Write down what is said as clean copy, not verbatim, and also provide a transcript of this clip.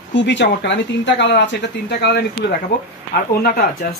খুবই চমৎকার। আমি তিনটা কালার আছে, এটা তিনটা কালার আমি খুলে দেখাবো। আর ওড়নাটা জাস্ট।